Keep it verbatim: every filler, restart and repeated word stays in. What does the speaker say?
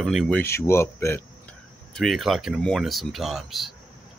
Definitely wakes you up at three o'clock in the morning sometimes.